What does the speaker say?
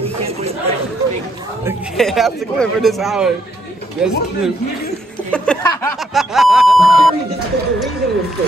Okay, that's the clip for this hour. That's the clip.